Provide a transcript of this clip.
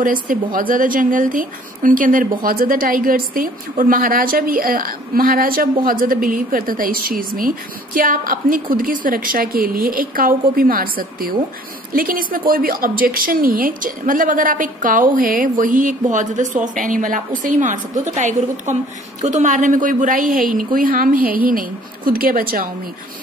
Forest थे, बहुत ज़्यादा जंगल थे, उनके अंदर बहुत ज़्यादा टाइगर्स थे। और महाराजा बहुत ज़्यादा बिलीव करता था इस चीज़ में कि आप अपनी खुद की सुरक्षा के लिए एक काऊ को भी मार सकते हो, लेकिन इसमें कोई भी ऑब्जेक्शन नहीं है। मतलब अगर आप एक काऊ है, वही एक बहुत ज़्यादा सॉफ्ट एनिमल, आप उसे ही मार सकते हो, तो टाइगर को तो मारने में कोई बुराई है ही नहीं, कोई हार्म है ही नहीं खुद के बचाव में।